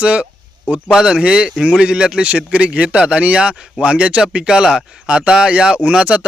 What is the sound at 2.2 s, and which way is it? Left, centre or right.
A man's voice, right.